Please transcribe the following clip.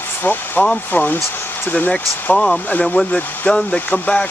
palm fronds to the next palm, and then when they're done, they come back.